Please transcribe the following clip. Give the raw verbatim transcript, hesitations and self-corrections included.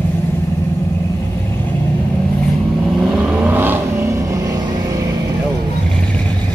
Yawwa.